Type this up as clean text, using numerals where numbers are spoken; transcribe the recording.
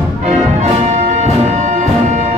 (no speech)